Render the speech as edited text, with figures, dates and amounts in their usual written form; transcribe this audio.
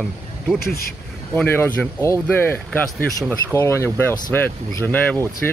Dučić. On je rođen ovde, kasnije išao na školovanje u beo svet, u Ženevu, u Cirih.